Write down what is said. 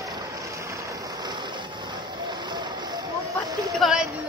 মোমবাতি ধরাই দিল।